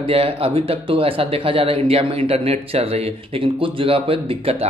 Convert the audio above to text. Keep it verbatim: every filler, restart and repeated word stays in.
दिया है। अभी तक तो ऐसा देखा जा रहा है इंडिया में इंटरनेट चल रही है, लेकिन कुछ जगह पर दिक्कत।